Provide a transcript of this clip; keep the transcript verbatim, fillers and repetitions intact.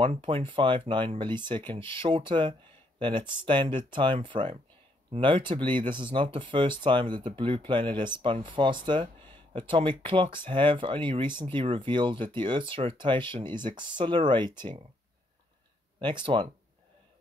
one point five nine milliseconds shorter than its standard time frame. Notably, this is not the first time that the blue planet has spun faster. Atomic clocks have only recently revealed that the Earth's rotation is accelerating. Next one.